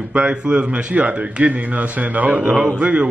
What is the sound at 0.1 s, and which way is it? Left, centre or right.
A man's voice, right.